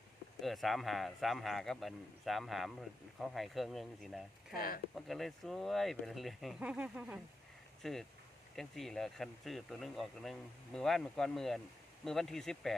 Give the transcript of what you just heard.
เออ 35 35 กับอัน 35 มันเขาให้เครื่องหนึ่งสินะ ค่ะ มันก็เลยซวยไปเรื่อยๆ ซื้อจังซี่แหละ คันซื้อตัวหนึ่งออกตัวหนึ่ง มื้อวานมื้อก่อน มื้อวันที่ 18